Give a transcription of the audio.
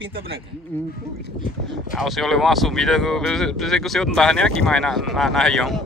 Pinta Branca. Ah, o senhor levou uma sumida, eu pensei que o senhor não tava nem aqui mais na região.